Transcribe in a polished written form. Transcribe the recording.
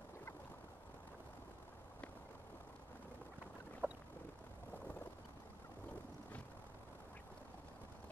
(no speech)